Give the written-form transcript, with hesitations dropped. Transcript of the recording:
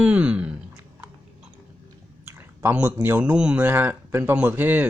ปลาหมึกเหนียวนุ่มเลยฮะ เป็นปลาหมึกที่